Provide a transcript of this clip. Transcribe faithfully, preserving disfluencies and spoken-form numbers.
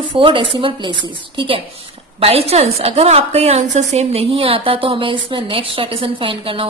Four decimal places, ठीक है। By chance अगर आपका ये आंसर सेम नहीं आता तो हमें इसमें next partition find करना।